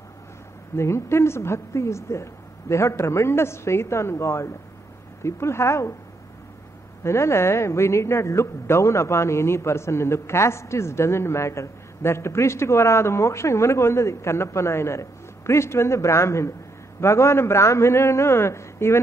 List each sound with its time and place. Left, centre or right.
0.7 s a woman's voice: left
7.0 s a woman's voice: left